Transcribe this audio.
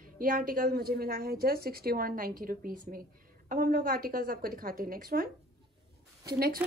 ये आर्टिकल मुझे मिला है जस्ट 6190 रुपीज़ में। अब हम लोग आर्टिकल्स आपको दिखाते हैं। नेक्स्ट वन, जो नेक्स्ट।